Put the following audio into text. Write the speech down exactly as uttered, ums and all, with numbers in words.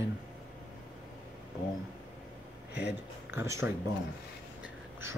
Boom. Head. Gotta strike bone.